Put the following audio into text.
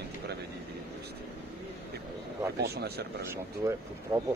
Prevedibili questi? Che possono essere prevedibili? Sono due, purtroppo.